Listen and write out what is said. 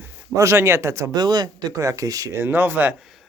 Może nie te, co były, tylko jakieś nowe.